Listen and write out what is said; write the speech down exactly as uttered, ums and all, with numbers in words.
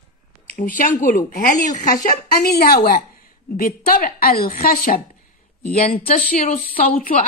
وش نقولوا؟ هل الخشب أم الهواء؟ بالطبع الخشب. ينتشر الصوت.